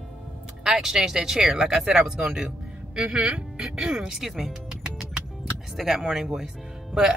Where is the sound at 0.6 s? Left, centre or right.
Centre.